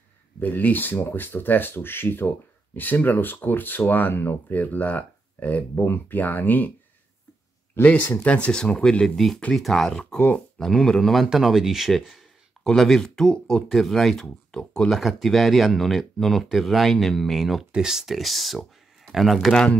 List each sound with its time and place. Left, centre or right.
0.4 s speech: left
4.1 s speech: left
7.8 s speech: left
9.0 s speech: centre
10.1 s speech: left
10.6 s speech: centre
11.3 s speech: centre
13.7 s speech: centre
14.1 s speech: centre
15.0 s speech: centre